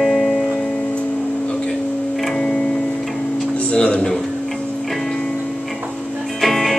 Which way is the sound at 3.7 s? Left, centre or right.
Left.